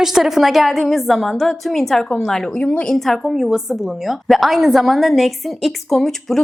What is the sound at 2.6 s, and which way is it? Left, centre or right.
Speech, centre.